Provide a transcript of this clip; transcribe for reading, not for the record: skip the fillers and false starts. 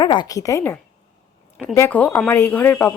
রাখি, তাই না? দেখো আমার এই ঘরের।